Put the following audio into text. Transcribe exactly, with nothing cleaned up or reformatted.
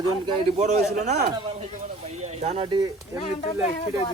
এটি বড় হয়েছিল না, ডানাটি এমনি তুলে ছিটে।